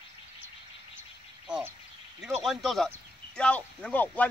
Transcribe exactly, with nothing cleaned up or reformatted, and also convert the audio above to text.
哦，能够弯多少？腰能够弯。